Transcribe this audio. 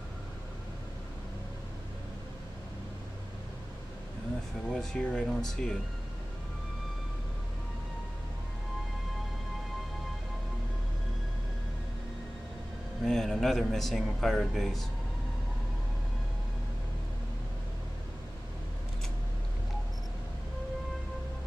If it was here, I don't see it. Man, another missing pirate base.